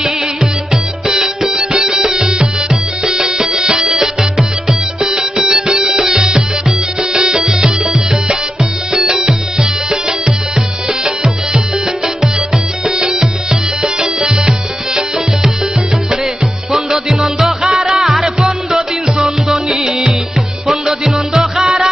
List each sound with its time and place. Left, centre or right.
1.0 s music: centre
8.9 s music: centre
12.8 s music: centre
16.7 s music: centre
20.6 s music: centre